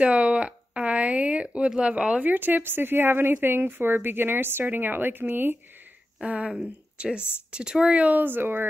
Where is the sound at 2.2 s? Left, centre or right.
Right.